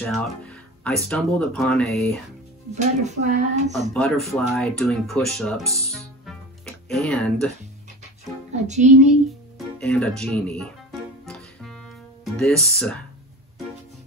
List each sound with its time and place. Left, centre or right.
0.0 s speech: centre
2.7 s speech: right
3.9 s speech: centre
8.5 s speech: right
9.8 s music: centre
12.4 s speech: centre